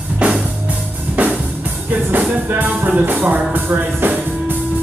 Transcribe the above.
Gets a sit down for this part, for Christ's sake.